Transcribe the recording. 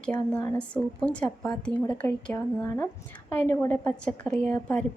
കഴിക്കാവുന്നതാണ്. സൂപ്പും ചപ്പാത്തിയും കൂടെ കഴിക്കാവുന്നതാണ്. അതിന്റെ കൂടെ പച്ചക്കറി, പരിപ്പ്.